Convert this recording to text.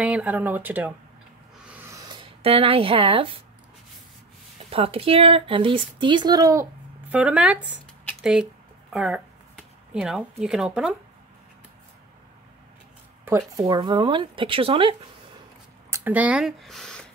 I don't know what to do. Then I have a pocket here, and these little photo mats, they are, you know, you can open them. Put four of them on, pictures on it. And then